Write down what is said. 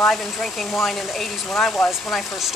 Alive and drinking wine in the 80s when I first